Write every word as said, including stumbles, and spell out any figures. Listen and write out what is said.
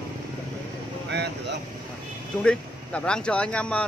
Ai ăn thử không? Dùng đi, đảm đang chờ anh em.